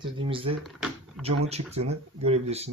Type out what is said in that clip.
Ettirdiğimizde camın çıktığını görebilirsiniz.